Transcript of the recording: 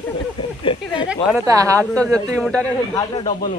ମାନେ ତା ହାତ ଯେତିକି ମୋଟା, ସେ ଧାଡ଼ିର ଡବଲ।